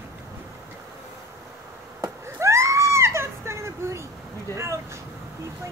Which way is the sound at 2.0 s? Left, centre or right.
Right.